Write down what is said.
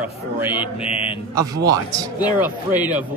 Afraid, man. Of what? They're afraid of